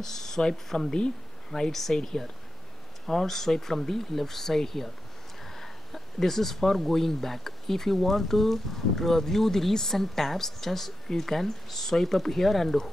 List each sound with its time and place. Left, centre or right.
0.0 s speech: centre